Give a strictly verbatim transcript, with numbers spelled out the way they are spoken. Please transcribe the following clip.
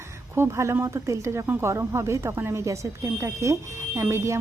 খুব ভালো মতো তেলটা যখন গরম হবে তখন আমি গ্যাসের ফ্লেমটাকে মিডিয়াম।